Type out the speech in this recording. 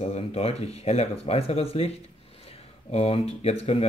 Also ein deutlich helleres, weißeres Licht. Und jetzt können wir